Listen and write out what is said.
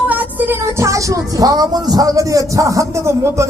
Accident or casualty. 광화문 사거리에 차 한 대도 못.